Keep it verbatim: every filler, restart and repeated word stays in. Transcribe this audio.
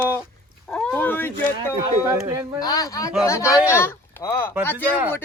હુઈ ગયો તો. આ- આ બાબુભાઈ, હા. આ કેવી મોટી.